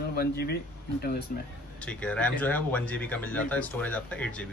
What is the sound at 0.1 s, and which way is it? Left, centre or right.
Speech, left.